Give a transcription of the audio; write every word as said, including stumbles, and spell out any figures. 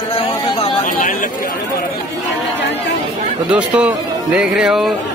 तो दोस्तों देख रहे हो।